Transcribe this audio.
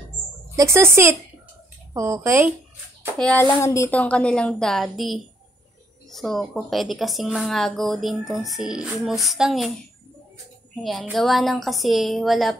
Lexus, sit. Okay. Kaya lang andito ang kanilang daddy. So, pwede kasing mangago din tong si Mustang eh. Ayan, gawa ng kasi wala.